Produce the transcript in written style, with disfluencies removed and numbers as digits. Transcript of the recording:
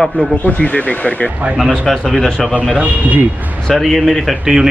आप लोगों को चीज़ें देख करके। नमस्कार सभी दर्शकों का मेरा। जी सर, ये मेरी फैक्ट्री यूनिट।